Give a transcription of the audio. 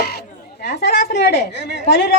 వేషాలు వేస్తున్నాడు. పలు.